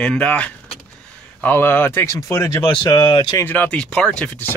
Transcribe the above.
And I'll take some footage of us changing out these parts if it decides.